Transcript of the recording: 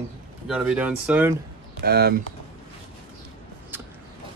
Going to be doing soon.